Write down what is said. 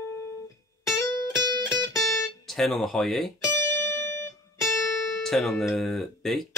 10 on the high E, 10 on the B.